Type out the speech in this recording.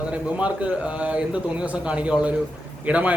അന്നേരം ഇവന്മാർക്ക് എന്ത് തോന്നിയ ദിവസം കാണിക്കാനുള്ളൊരു ഇടമായി.